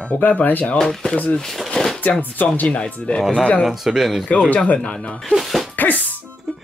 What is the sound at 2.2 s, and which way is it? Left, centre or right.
Speech, left.